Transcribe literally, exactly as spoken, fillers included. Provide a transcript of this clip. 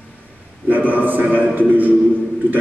Là-bas s'arrête le jour, tout.